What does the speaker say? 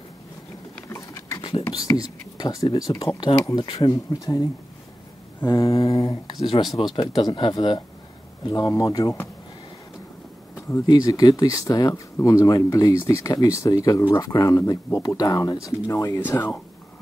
Clips, these plastic bits are popped out on the trim retaining, because this rest of the Auspex doesn't have the alarm module. Well, these are good, these stay up. The ones are made in Belize, these kept used to, you go over rough ground and they wobble down and it's annoying as hell.